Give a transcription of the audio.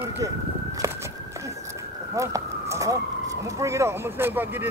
It again. I'm gonna bring it up. I'm gonna see if I get in.